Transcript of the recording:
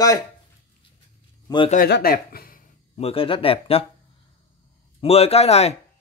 Cây 10 cây rất đẹp, 10 cây rất đẹp nhá. 10 cây này.